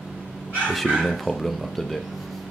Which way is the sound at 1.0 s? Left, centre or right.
Centre.